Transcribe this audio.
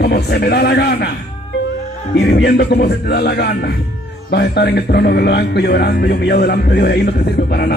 Como se me da la gana y viviendo como se te da la gana, vas a estar en el trono blanco llorando y humillado delante de Dios y ahí no te sirve para nada.